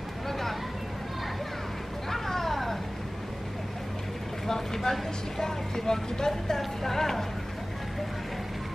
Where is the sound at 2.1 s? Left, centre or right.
Centre.